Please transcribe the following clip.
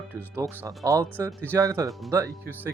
496, ticari tarafında 280.